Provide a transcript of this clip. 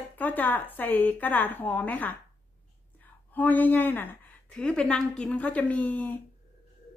ก็จะใส่กระดาษห่อไหมค่ะ ห่อใหญ่ๆน่ะถือไปนั่งกินเขาจะมี